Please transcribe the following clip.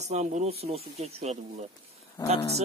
Burun silosga tushadi bular. Qattiq.